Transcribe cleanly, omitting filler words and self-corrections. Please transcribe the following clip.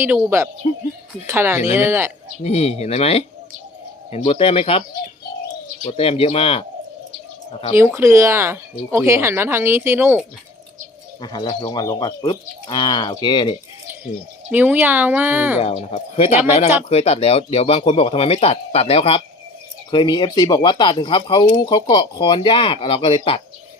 ดูแบบขนาดนี้เลยแหละ นี่เห็นไหม เห็นบัวแต้มไหมครับ บัวแต้มเยอะมากนะครับ นิ้วเครือ นิ้วเครือ โอเค หันมาทางนี้สิลูก อ่ะหันละลงก่อนลงก่อนปุ๊บโอเคนี่ นี่ นิ้วยาวมาก ยาวนะครับ เคยตัดแล้วนะครับ เคยตัดแล้วเดี๋ยวบางคนบอกว่าทำไมไม่ตัดตัดแล้วครับ เคยมี FC บอกว่าตัดเถอะครับเขาเกาะคอนยากเราก็เลยตัด